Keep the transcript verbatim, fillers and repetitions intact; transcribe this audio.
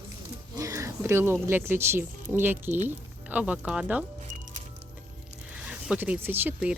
Брелок для ключів м'який, авокадо по тридцять чотири.